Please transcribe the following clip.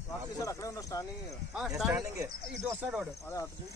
అక్కడే ఉన్న standing. Standing. ఇటు వస్తాడు వాడు. అదే అటు.